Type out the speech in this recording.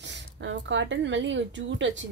Cotton మళ్ళీ jute వచ్చింది.